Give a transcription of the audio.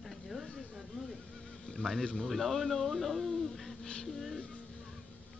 And yours is not moving. Mine is moving. No, no, no. Shit.